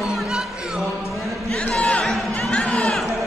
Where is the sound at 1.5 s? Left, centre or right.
Centre.